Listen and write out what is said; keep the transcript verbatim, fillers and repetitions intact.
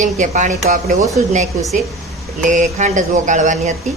કેમ કે પાણી તો આપણે ઓછું જ નાખ્યું છે, એટલે ખાંડ જ ઓગાળવાની હતી.